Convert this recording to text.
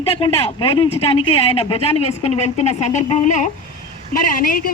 తగ్గకుండా బోధించడానికి ఆయన భుజాన్ని వేసుకుని వెళ్తున్న సందర్భంలో మరి అనేక.